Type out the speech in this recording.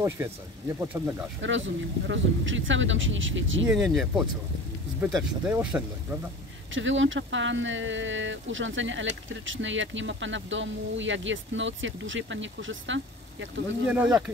Oświecę, niepotrzebne gaszę. Rozumiem, rozumiem. Czyli cały dom się nie świeci? Nie, nie, nie, po co? Zbyteczne, to jest oszczędność, prawda? Czy wyłącza pan urządzenia elektryczne, jak nie ma pana w domu, jak jest noc, jak dłużej pan nie korzysta? Jak to wygląda? No nie, no jak.